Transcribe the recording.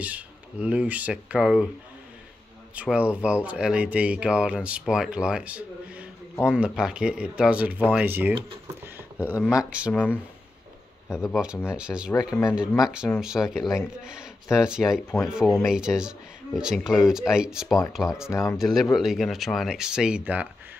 Luceco 12 volt LED garden spike lights. On the packet it does advise you that the maximum, at the bottom there it says recommended maximum circuit length 38.4 meters, which includes 8 spike lights. Now I'm deliberately going to try and exceed that.